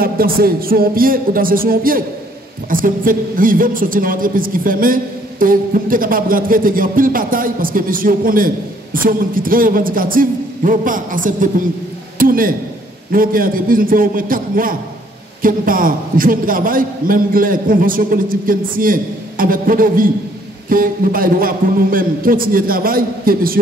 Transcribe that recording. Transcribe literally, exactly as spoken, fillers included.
Danser sur un pied ou danser sur un pied. Parce que je fais river, je sorti dans l'entreprise qui fermait et pour nous être capable de rentrer, il y a un pile bataille parce que monsieur connaît, monsieur monde qui est très revendicatif, il n'a pas accepté pour nous tourner dans aucune entreprise, nous fait au moins quatre mois que nous pas jouer de travail, même les conventions collectives que nous signons avec Codevi, que nous pas droit pour nous-mêmes continuer le travail, que monsieur.